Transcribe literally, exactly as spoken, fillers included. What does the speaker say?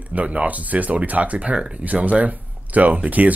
The narcissist or the toxic parent. You see what I'm saying? So the kids